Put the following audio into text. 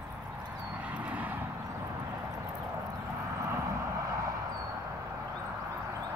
(no speech)